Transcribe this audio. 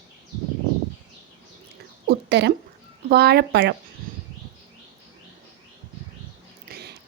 ഉത്തരം വാഴപ്പഴം.